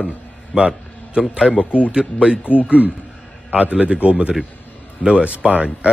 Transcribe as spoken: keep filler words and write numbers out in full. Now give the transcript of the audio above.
បាទ ចឹងថែមមួយគូទៀត បីគូ គឺ Atletico Madrid នៅអេស្ប៉ាញ។